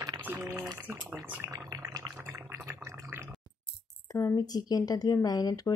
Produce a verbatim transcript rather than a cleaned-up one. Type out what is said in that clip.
চিংড়ি মাছ দিয়ে করেছি। তো আমি চিকেনটা ধুয়ে ম্যারিনেট করে।